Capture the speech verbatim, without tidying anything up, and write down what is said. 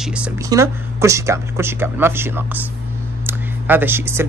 الشيء السلبي. هنا كل شيء كامل، كل شيء كامل، ما في شيء ناقص. هذا الشيء السلبي.